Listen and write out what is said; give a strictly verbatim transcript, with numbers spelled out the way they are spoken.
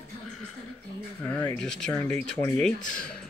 All right, just turned eight twenty-eight.